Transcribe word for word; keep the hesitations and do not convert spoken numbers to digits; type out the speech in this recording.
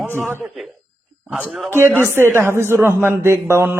অন্যরা দিছে। আচ্ছা, কে দিচ্ছে এটা হাফিজুর রহমান দেখ বা অন্য।